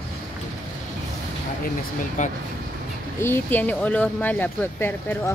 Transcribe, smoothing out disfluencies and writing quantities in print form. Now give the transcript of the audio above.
Ah, tiene smell bad. Y tiene olor mala, pero